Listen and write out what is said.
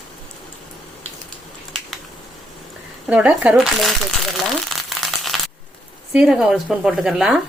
அதோட கருவேப்பிலையும் சேர்த்துக்கலாம். சீரகம் ஒரு ஸ்பூன் போட்டுக்கலாம்.